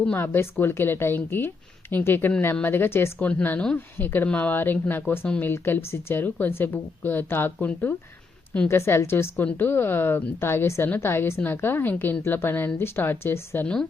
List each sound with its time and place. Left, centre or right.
0.6 s a woman's voice: left
3.2 s a woman's voice: left
8.6 s a woman's voice: left
9.3 s a woman's voice: left